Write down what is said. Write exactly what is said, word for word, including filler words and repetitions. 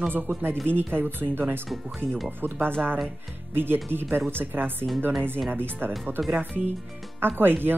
Ochutnať vynikajúcu indonézsku kuchyňu vo Food Bazáre, vidieť dýchberúce krásy Indonézie na výstave fotografií, ako aj dielňu.